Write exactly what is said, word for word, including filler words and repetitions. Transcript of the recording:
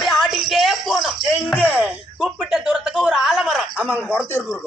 ஆடிக்கிட்டே போனோம். எங்க? கூப்பிட்ட தூரத்துக்கு ஒரு ஆலமரம். ஆமாங்க, குடத்தீர்ப்பு இருக்கும்.